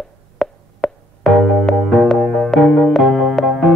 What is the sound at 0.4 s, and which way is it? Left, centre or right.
Music, centre.